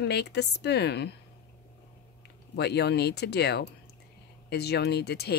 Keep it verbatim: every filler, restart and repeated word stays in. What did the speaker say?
Make the spoon, what you'll need to do is you'll need to take